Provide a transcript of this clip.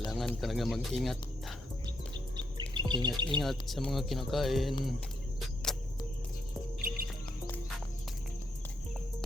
Kailangan talaga mag-ingat. Ingat-ingat sa mga kinakain.